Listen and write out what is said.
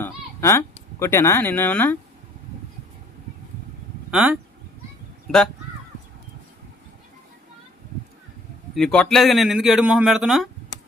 కొట్టానా నిన్నేమన్నా? దా, నీ కొట్టలేదుగా, నేను ఎందుకు ఏడు మొహం పెడుతున్నా?